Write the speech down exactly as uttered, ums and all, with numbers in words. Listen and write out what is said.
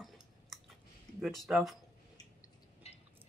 Good stuff.